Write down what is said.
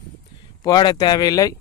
போட தேவையில்லை.